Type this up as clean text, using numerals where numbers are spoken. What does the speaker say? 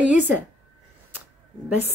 كويسة، بس.